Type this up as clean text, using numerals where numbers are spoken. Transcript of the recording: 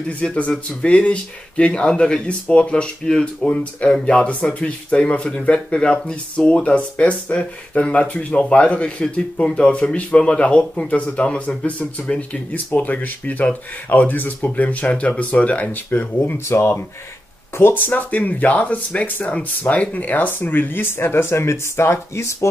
Kritisiert, dass er zu wenig gegen andere E-Sportler spielt und ja, das ist natürlich, sag ich mal, für den Wettbewerb nicht so das Beste. Dann natürlich noch weitere Kritikpunkte, aber für mich war immer der Hauptpunkt, dass er damals ein bisschen zu wenig gegen E-Sportler gespielt hat, aber dieses Problem scheint er bis heute eigentlich behoben zu haben. Kurz nach dem Jahreswechsel am 2.1. released er, dass er mit Stark eSports